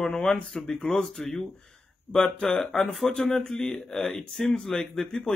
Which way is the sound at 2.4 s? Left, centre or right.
Centre.